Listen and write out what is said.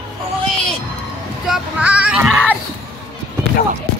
اوئے، چپ مار۔